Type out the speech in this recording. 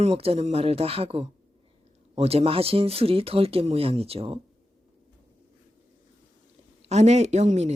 먹자는 말을 다 하고 어제 마신 술이 덜 깬 모양이죠. 아내 영미는.